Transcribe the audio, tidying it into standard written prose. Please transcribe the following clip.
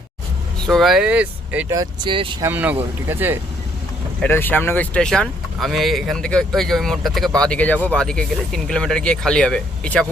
So guys, এটা হচ্ছে শ্যামনগর, ঠিক আছে? এটা শ্যামনগর স্টেশন। আমি এখান থেকে ওই মোড়টা থেকে বাঁ দিকে যাবো, বাঁ দিকে গেলে 3 কিলোমিটার গিয়ে খালি হবে ইছাপুর।